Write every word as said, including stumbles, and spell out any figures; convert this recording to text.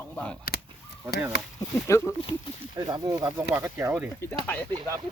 องบาท ตอนเนี้ยเหรอ ไอ้สามโลสามสองบาทก็แจ๋วดิ ไม่ได้สิครับ